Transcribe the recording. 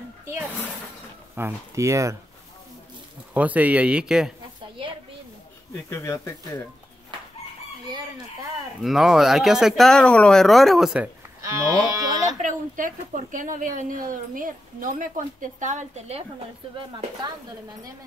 Antier. Antier. José, ¿y allí qué? Hasta ayer vino. Y que fíjate que... Ayer en la tarde. No, hay que aceptar los errores, José. No. Yo le pregunté que por qué no había venido a dormir. No me contestaba el teléfono, le estuve marcando, le mandé mensaje.